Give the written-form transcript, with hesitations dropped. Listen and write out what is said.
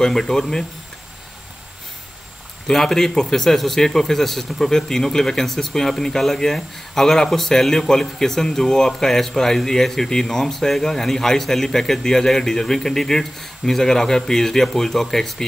कोयम्बटूर में। तो यहाँ पे देखिए professor, associate professor, assistant professor तीनों के लिए वैकेंसीज को यहाँ पे निकाला गया है। अगर आपको सैलरी और क्वालिफिकेशन जो वो आपका as per AICTE norms रहेगा, यानी high salary package दिया जाएगा deserving candidates, means अगर आपका PhD या पोस्ट डॉक का।